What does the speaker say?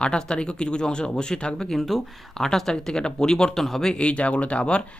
28 তারিখেও কিছু কিছু অংশ অবশ্যই থাকবে, কিন্তু 28 তারিখ থেকে একটা পরিবর্তন হবে। এই জায়গাগুলোতে আবার